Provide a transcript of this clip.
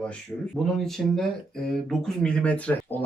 Başlıyoruz. Bunun içinde 9 milimetre olan